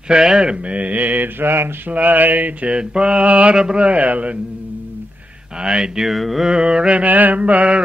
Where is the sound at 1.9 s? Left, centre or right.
Right.